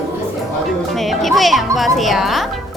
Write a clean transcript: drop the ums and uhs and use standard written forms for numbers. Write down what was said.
네, 피부에 양보하세요.